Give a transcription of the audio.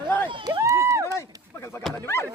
Nanay! Bagal-bagalan niyo.